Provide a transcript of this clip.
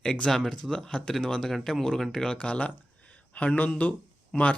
Exam ಇರ್ತದೆ. 10ರಿಂದ 1 ಗಂಟೆ, 3 ಗಂಟೆಗಳ ಕಾಲ, 11 ಮಾರ್ಚ್.